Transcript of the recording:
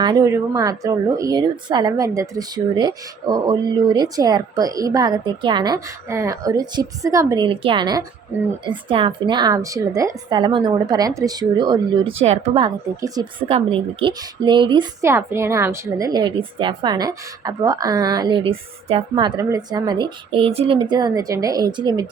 ഒഴിവ് മാത്രമേ ഉള്ളൂ. ഈ ഒരു സ്ഥലം വരുന്നത് തൃശ്ശൂർ ഒല്ലൂർ ചേർപ്പ് ഈ ഭാഗത്തേക്കാണ്. ഒരു ചിപ്സ് കമ്പനിയിലേക്കാണ് സ്റ്റാഫിന് ആവശ്യമുള്ളത്. സ്ഥലം ഒന്നുകൂടി പറയാം, തൃശ്ശൂർ ഒല്ലൂർ ചേർപ്പ് ഭാഗത്തേക്ക് ചിപ്സ് കമ്പനിയിലേക്ക് ലേഡീസ് സ്റ്റാഫിനെയാണ് ആവശ്യമുള്ളത്. ലേഡീസ് സ്റ്റാഫാണ്. അപ്പോൾ ലേഡീസ് സ്റ്റാഫ് മാത്രം വിളിച്ചാൽ മതി. ഏജ് ലിമിറ്റ് തന്നിട്ടുണ്ട്. Age limit.